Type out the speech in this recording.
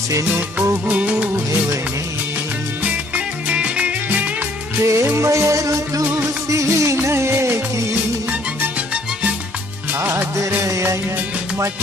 සෙනු ඔහු හෙවණේ. ප්‍රේමය ඍතු සිහිනයකි ආදරයයි මට.